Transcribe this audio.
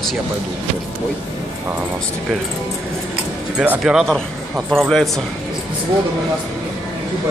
Я пойду тоже в бой. А у нас теперь оператор отправляется. С водом у нас.